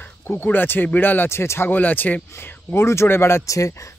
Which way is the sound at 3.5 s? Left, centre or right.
Left.